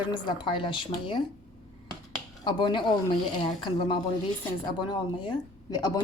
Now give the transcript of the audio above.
Paylaşmayı, abone olmayı, eğer kanalıma abone değilseniz abone olmayı ve abone